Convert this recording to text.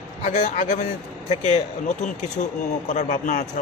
আগামী থেকে নতুন কিছু করার ভাবনা আছে।